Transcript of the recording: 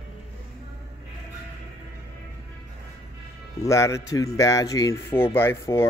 Latitude badging, 4x4.